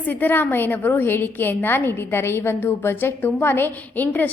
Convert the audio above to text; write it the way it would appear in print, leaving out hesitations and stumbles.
ಸಿದ್ದರಾಮಯ್ಯನವರು ಹೇಳಿಕೆಯನ್ನ ನೀಡಿದ್ದಾರೆ. ಈ ಒಂದು ಬಜೆಟ್ ತುಂಬಾನೇ ಇಂಟ್ರೆಸ್ಟ್.